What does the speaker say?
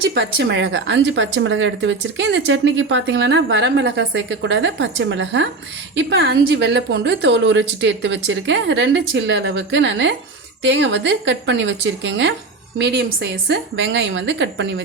5 பச்சை மிளகாய், 5 பச்சை மிளகாய் எடுத்து வச்சுருக்கேன். இந்த சட்னிக்கு பார்த்தீங்கன்னா வரமிளகாய் சேர்க்கக்கூடாது, பச்சை மிளகாய். இப்போ 5 வெள்ளை பூண்டு தோல் உரிச்சிட்டு எடுத்து வச்சுருக்கேன். 2 சில்லு அளவுக்கு நான் தேங்காய் வந்து கட் பண்ணி வச்சுருக்கேங்க. மீடியம் சைஸு வெங்காயம் வந்து கட் பண்ணி.